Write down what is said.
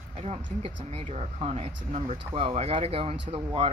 I don't think it's a major arcana. It's at number 12. I gotta go into the water.